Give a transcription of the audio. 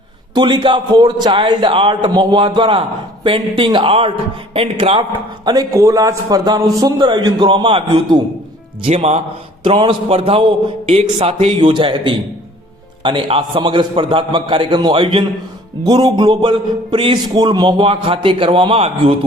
તુલિકા four child art Mahuva દ્વારા painting art and craft અને collage સ્પર્ધાનું સુંદર આયોજન કરવામાં આવ્યું હતું, જેમાં ત્રણ સ્પર્ધાઓ એક સાથે યોજાઈ હતી અને આ સમગ્ર સ્પર્ધાત્મક કાર્યક્રમનું આયોજન ગુરુ global pre school, Mahuva ખાતે કરવામાં આવ્યું હતું.